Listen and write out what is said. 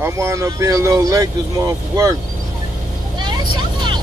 I wound up being a little late this morning for work. Well, that's your fault.